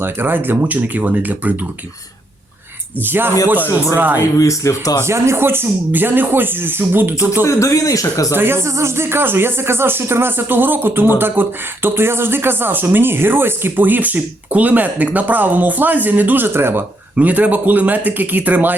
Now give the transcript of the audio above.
Рай для мучеників, а не для придурків. Я хочу в Пам'ятаю цей рай. твій вислів, так. Я не хочу, що буду. Тобто, Ти до війни ще казав. Та я це завжди кажу, я це казав з 14-го року, тому так от. Тобто я завжди казав, що мені геройський погибший кулеметник на правому фланзі не дуже треба. Мені треба кулеметник, який тримає.